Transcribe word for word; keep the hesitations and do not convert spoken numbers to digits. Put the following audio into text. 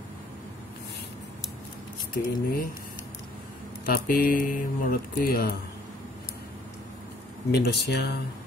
Seperti ini. Tapi menurutku ya minusnya.